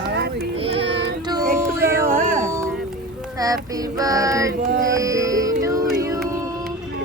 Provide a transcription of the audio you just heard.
To you. Happy birthday to you.